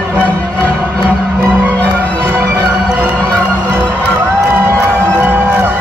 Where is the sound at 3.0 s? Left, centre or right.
Right.